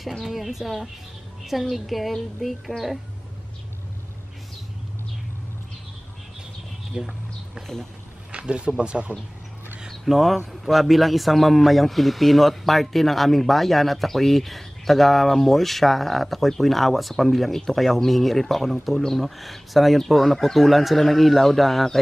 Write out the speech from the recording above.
Siya ngayon sa San Miguel Daycare. Sige na. Okay na. Diretso bang sa ako? No, bilang isang mamamayang Pilipino at parte ng aming bayan at ako'y taga Murcia at ako'y po naawa sa pamilyang ito kaya humihingi rin po ako ng tulong, no. Sa ngayon po naputulan sila ng ilaw.